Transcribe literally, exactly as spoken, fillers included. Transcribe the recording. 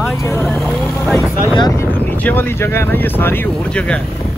हाँ, ये वाला हिस्सा यार, ये जो नीचे वाली जगह है ना, ये सारी और जगह है।